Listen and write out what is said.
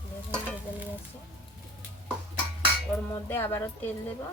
দেখুন ভেজে নিয়েছি। ওর মধ্যে আবারও তেল দেব।